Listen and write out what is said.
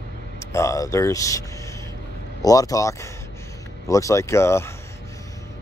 There's a lot of talk. It looks like